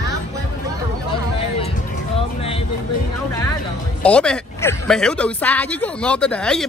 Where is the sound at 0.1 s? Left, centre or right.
Centre.